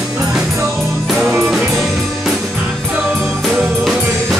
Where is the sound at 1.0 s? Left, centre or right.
Centre.